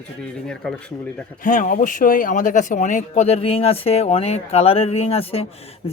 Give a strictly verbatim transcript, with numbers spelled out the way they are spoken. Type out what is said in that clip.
যদি রিংয়ের কালেকশনগুলি দেখাচ্ছেন। হ্যাঁ, অবশ্যই আমাদের কাছে অনেক পদের রিং আছে, অনেক কালারের রিং আছে।